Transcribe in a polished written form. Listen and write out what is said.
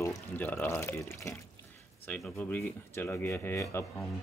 जा रहा है। ये देखें, साइड पर भी चला गया है। अब हम।